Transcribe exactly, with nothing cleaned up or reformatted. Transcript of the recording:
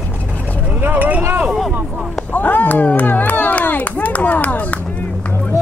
Run it out, run it out. All right, good one.